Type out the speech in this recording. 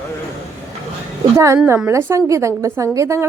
ഇതാണ് നമ്മളെ സംഗീതങ്ങൾ. സംഗീതങ്ങൾ.